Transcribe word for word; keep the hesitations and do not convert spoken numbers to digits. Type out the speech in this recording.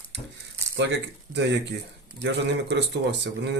Так як деякі, я вже ними користувався, вони не